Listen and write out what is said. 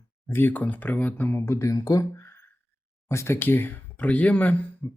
Вікон в приватному будинку. Ось такі проєми.